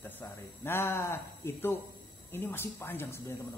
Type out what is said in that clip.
Sari. Nah, itu ini masih panjang sebenarnya teman-teman.